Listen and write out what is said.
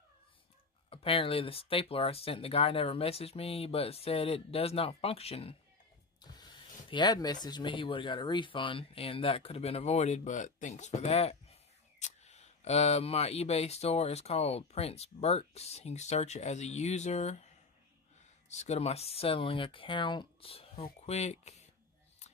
Apparently the stapler I sent, the guy never messaged me, but said it does not function. If he had messaged me, he would have got a refund, and that could have been avoided, but thanks for that. My eBay store is called Prince Burks. You can search it as a user. Let's go to my selling account real quick.